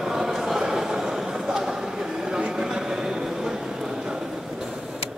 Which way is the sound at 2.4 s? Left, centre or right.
Right.